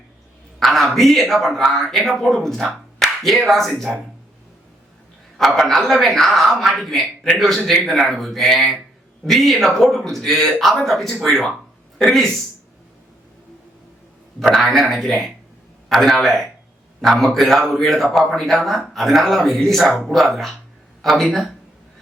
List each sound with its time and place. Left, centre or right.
0.6 s a woman's voice: centre
5.4 s a man's voice: centre
14.5 s a man's voice: centre